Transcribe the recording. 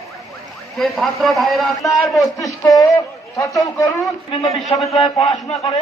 যে ছাত্র ভাইয়েরা, আপনার মস্তিষ্ক সচল করুন, বিভিন্ন বিশ্ববিদ্যালয়ে পড়াশোনা করে।